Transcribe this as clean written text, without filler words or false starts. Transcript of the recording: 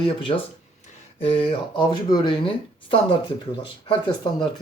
Yapacağız. Avcı böreğini standart yapıyorlar. Herkes standart.